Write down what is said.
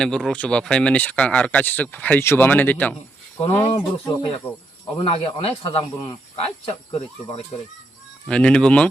Borok chuba phaimani sakang ar kaisa phai chubamani de tong? Kono borok chuba phaiya ko. Obono age onek sajang borok kaisa kwrwi chubanai kwrwi. Nini bumung?